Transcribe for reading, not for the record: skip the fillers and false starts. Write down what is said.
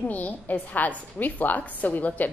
Has reflux, so we looked at